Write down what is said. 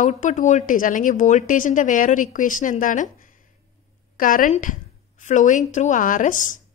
Output voltage അല്ലെങ്കിൽ വോൾട്ടേജിന്റെ വേറൊരു ഇക്വേഷൻ എന്താണ്? Current flowing through RS.